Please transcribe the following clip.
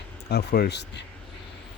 First.